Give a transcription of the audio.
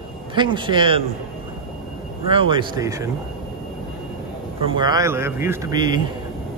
Pingshan Railway Station, from where I live, used to be